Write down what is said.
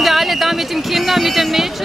Wir alle da mit den Kindern, mit den Mädchen.